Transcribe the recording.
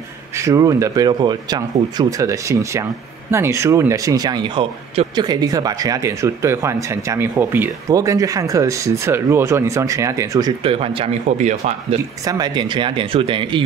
输入你的 BatoPro 账户注册的信箱。那你输入你的信箱以后，就可以立刻把全家点数兑换成加密货币了。不过根据汉克的实测，如果说你是用全家点数去兑换加密货币的话，你的300点全家点数等于1。